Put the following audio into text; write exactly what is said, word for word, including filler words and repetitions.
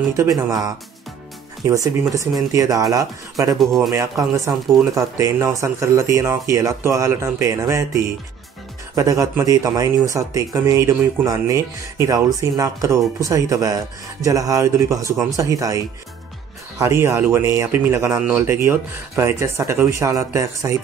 වෙනවා. නිවසේ බිමට සිමෙන්තිය දාලා වැඩ බොහෝමයක් අංග සම්පූර්ණ තත්ත්වයෙන් අවසන් කරලා තියෙනවා කියලත් ඔයාලටම පේනවා ඇති. වැදගත්ම දේ තමයි නිවසත් එක්ක මේ ඉඩම විකුණන්නේ නිරවුල් සින්නක්කර ඔප්පු සහිතව ජල හා විදුලි පහසුකම් සහිතයි. හරි යාළුවනේ, අපි මිල ගණන් වලට ගියොත් පර්චස් අටක විශාලත්වයක් සහිත.